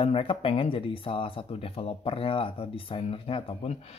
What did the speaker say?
Dan mereka pengen jadi salah satu developernya lah, atau desainernya, ataupun